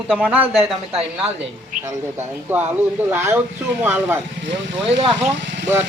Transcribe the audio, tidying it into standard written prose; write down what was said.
તમને હાલ દે, તમે તાર એમને હાલ દે. હાલ દે તારે. એમ તો આલુ, એમ તો લાયો જ છું હું હાલવા. એવું જોઈ જ રાખો. બસ.